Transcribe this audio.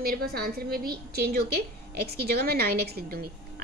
मेरे पास आंसर में भी चेंज होके x की जगह मैं 9x लिख दूंगी।